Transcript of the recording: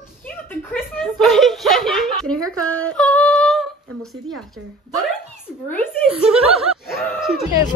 Cute, the Christmas. Get a haircut. Oh. And we'll see the after. What are these bruises? Okay.